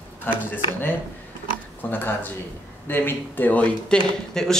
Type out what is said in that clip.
感じですよね。こんな感じで見ておいて、で後